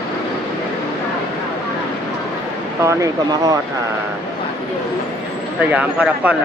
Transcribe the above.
ตอนนี้ก็มาฮอด สยามพารากอน